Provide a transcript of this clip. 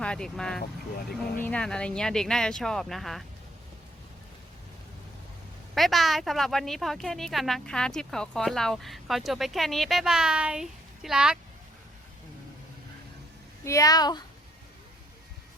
พาเด็กมา ครอบครัวเด็ก นู่นนี่นั่นอะไรเงี้ยเด็กน่าจะชอบนะคะ บ๊ายบายสำหรับวันนี้พอแค่นี้ก่อนนะคะทริปเขาค้อเราขอจบไปแค่นี้บ๊ายบายที่รัก เลี้ยว